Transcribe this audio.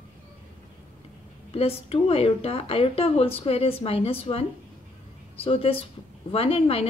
plus 2 iota, iota whole square is minus 1. So this 1 and minus